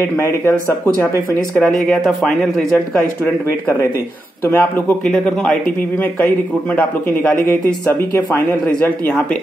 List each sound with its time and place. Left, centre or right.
0.0 s speech: left
1.5 s speech: centre
4.5 s speech: left
5.0 s speech: centre
6.7 s speech: centre
8.6 s speech: centre